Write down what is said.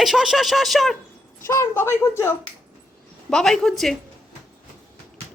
এই সর সর সর সর সর, বাবাই খুঁজছে, বাবাই খুঁজছে।